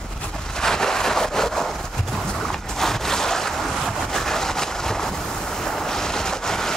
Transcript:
(no speech)